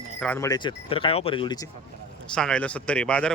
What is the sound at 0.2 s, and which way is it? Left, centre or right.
Speech, centre.